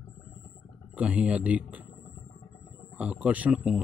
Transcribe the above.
कहीं अधिक आकर्षणपूर्ण।